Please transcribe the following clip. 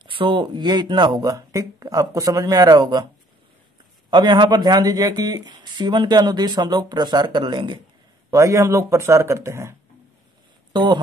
सो ये इतना होगा, ठीक, आपको समझ में आ रहा होगा। अब यहाँ पर ध्यान दीजिए कि C1 के अनुदिश हम लोग प्रसार कर लेंगे। तो आइए हम लोग प्रसार करते हैं। तो।